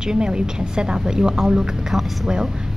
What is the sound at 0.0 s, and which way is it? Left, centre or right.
A woman's voice, right.